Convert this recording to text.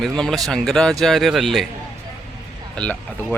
ഇത് നമ്മളെ ശങ്കരാചാര്യരല്ലേ? അല്ല, അതുപോലെ.